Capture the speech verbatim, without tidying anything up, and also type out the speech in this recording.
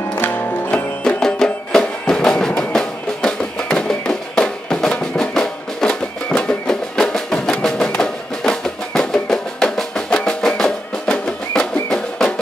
(no speech)